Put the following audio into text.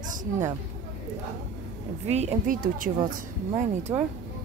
Nou. En wie doet je wat? Mij niet hoor.